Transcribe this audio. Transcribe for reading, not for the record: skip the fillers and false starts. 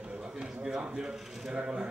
Regulación en sentido amplio se cierra con la.